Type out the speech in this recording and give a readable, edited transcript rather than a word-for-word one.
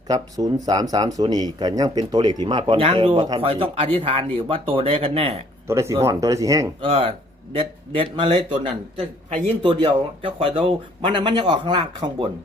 กับ 0330 นี่ก็ยังเป็นตัวเลขที่มาก่อน ยังอยู่ แต่บ่ทัน คอยต้องอธิษฐานดิว่าตัวใดกันแน่ ตัวได้สีฮ้อนตัวได้สีแห้ง เออ เด็ดเด็ดมาเลยตัวนั้นจะให้ยิงตัวเดียวจะคอยเรามันน่ะมันยังออกข้างล่างข้างบน